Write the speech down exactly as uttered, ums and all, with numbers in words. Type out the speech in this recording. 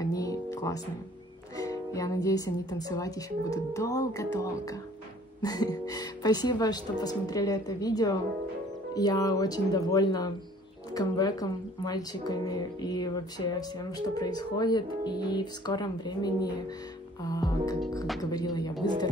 Они классные. Я надеюсь, они танцевать еще будут долго-долго. Спасибо, что посмотрели это видео. Я очень довольна камбэком, мальчиками и вообще всем, что происходит. И в скором времени, как говорила, я выздоровею.